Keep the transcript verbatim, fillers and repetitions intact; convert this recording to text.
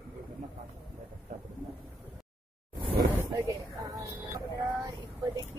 உங்களுக்கு என்ன கான்செப்ட்ல கரெக்டாக கொடுங்க. ஓகே, இப்போதைக்கு.